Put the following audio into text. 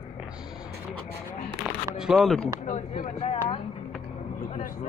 السلام علیکم۔